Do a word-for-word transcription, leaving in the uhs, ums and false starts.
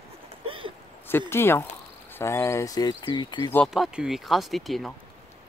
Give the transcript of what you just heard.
C'est petit, hein. Ça, c'est, tu, tu vois pas, tu écrases tes tiennes, hein.